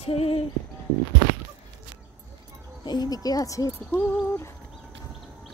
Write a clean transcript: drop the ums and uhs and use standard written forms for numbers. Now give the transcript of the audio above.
এইদিকে আছে পুকুর।